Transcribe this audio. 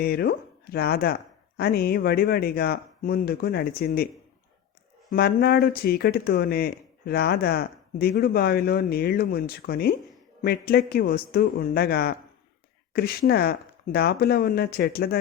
పేరు రాధ అని వడివడిగా ముందుకు నడిచింది. మర్నాడు చీకటితోనే రాధ దిగుడు బావిలో నీళ్లు ముంచుకొని మెట్లెక్కి వస్తూ ఉండగా కృష్ణ దాపుల ఉన్న చెట్ల.